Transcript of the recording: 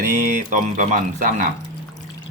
นี่ต้มประมาณ3น้ำ